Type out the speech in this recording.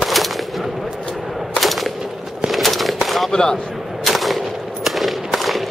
Chop it up.